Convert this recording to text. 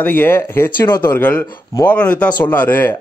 அதையே ஹெச் வினோத் அவர்கள் மோகனுக்கு தான் சொன்னார்.